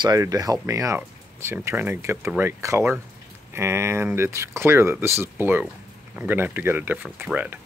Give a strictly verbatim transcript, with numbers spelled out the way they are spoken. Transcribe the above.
Decided to help me out. See, I'm trying to get the right color, and it's clear that this is blue. I'm gonna have to get a different thread.